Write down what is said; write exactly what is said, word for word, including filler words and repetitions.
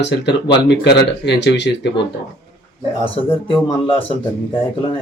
असेल तर वाल्मिक कराड यांच्याविषयी ते बोलतात. असं जर तो म्हणला असेल तर मी काय ऐकलं नाही.